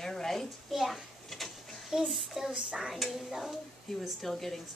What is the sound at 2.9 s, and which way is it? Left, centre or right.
A woman's voice, centre.